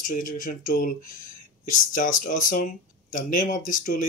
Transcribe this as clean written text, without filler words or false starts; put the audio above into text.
Integration tool. It's just awesome. The name of this tool